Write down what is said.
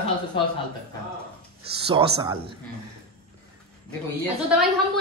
साल से 100 साल तक का। 100 साल। देखो ये जो दवाई हम।